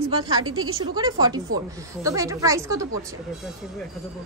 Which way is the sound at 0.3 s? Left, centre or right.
Right.